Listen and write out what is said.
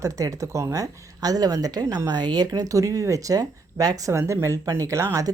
பாத்திரத்தை எடுத்துக்கோங்க. அதில் வந்துட்டு நம்ம ஏற்கனவே துருவி வச்ச வேக்ஸை வந்து மெல்ட் பண்ணிக்கலாம். அது.